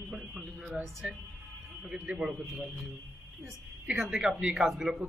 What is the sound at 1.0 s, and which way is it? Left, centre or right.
A man's voice, centre.